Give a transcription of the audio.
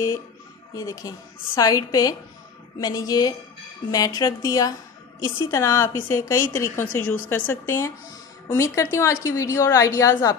ये देखें, साइड पे मैंने ये मैट रख दिया। इसी तरह आप इसे कई तरीक़ों से यूज़ कर सकते हैं। उम्मीद करती हूँ आज की वीडियो और आइडियाज़ आप।